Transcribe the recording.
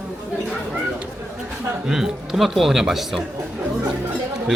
토마토가 그냥 맛있어.